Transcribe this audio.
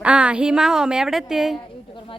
ആ ഹിമ ഹോം എവിടെ എത്തിയേ?